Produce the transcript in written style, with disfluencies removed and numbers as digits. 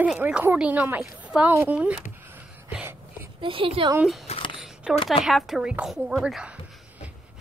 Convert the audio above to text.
Recording on my phone. This is the only source I have to record.